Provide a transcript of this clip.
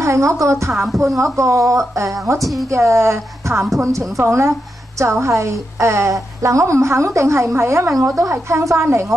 係我個談判我次嘅談判情況呢，就係嗱，我唔肯定係唔係，因為我都係聽翻嚟我。